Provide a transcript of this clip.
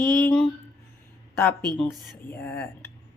Toppings. Ayan.